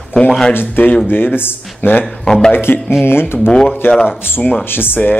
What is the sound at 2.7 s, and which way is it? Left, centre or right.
Speech, left.